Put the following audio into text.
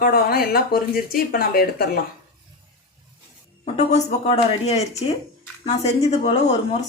பக்கோடாவெல்லாம் எல்லாம் பொரிஞ்சிருச்சு. இப்போ நம்ம எடுத்துடலாம். முட்டைக்கோஸ் பக்கோடா ரெடி ஆயிடுச்சு. நான் செஞ்சது போல் ஒரு முறை.